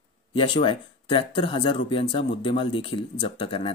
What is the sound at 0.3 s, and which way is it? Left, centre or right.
Speech, left.